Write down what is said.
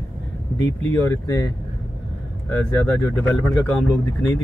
Deeply और इतने ज़्यादा जो डेवलपमेंट का काम लोग नहीं।